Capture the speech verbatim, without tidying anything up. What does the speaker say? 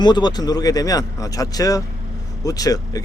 모드 버튼 누르게 되면 어, 좌측, 우측 이렇게.